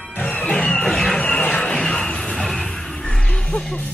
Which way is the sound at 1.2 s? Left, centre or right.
Left.